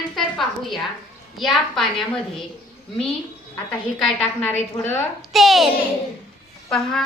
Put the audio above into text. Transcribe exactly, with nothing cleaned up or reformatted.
नंतर पाहूया, या पाण्यामध्ये मी आता हे काय टाकणार आहे? थोडं तेल. पहा.